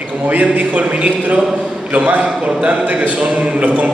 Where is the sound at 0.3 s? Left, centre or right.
Right.